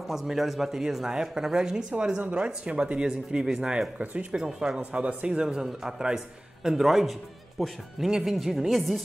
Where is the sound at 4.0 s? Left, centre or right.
Right.